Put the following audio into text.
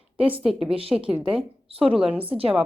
Destekli bir şekilde sorularınızı cevaplayacağım.